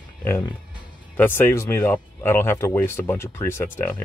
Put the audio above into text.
And that saves me, I don't have to waste a bunch of presets down here.